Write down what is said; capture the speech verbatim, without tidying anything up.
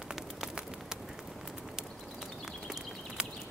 (no speech)